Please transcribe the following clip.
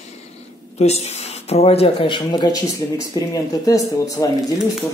То есть, проводя, конечно, многочисленные эксперименты, тесты, вот с вами делюсь тоже.